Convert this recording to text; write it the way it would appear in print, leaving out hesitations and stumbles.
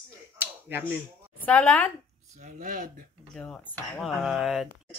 Yummy. Salad? Salad. Do, salad.